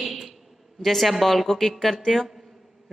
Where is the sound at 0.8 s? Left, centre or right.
Centre.